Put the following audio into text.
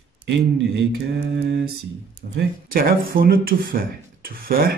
انعكاسي. صافي. تعفن التفاح. التفاح.